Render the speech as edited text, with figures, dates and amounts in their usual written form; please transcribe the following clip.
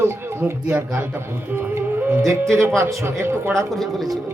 মুখ দিয়ে আর গালটা বলতে পারে না। দেখতে যে পাচ্ছ, একটু কড়া করে বলেছিল।